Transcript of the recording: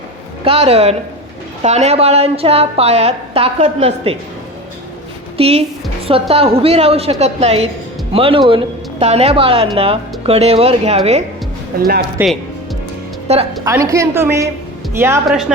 कारण तान्या बाळांच्या पायात ताकद नसते, ती स्वतः उभी राहू शकत नाहीत, म्हणून तान्या बाळांना कडेवर घ्यावे लागते. तर आणखीन तुम्ही या प्रश्न.